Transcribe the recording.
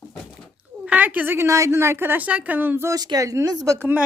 Herkese günaydın arkadaşlar. Kanalımıza hoş geldiniz. Bakın ben